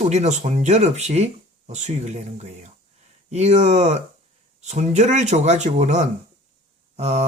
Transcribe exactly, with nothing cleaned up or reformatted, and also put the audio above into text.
우리는 손절 없이 수익을 내는 거예요. 이거 손절을 줘가지고는 어.